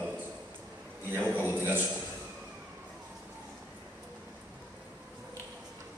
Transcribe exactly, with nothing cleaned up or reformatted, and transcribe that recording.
Nginya gũka gũtiga cukuru.